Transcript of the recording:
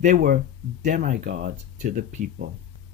They were demigods to the people.